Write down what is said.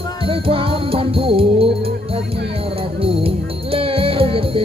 ด้วยความพันผูกรักเมียรักลูกแล้วยังเป็